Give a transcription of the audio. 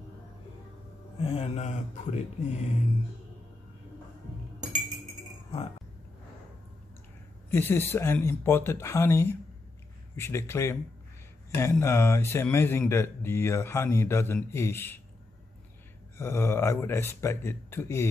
And put it in. This is an imported honey, which they claim, and it's amazing that the honey doesn't age. I would expect it to age.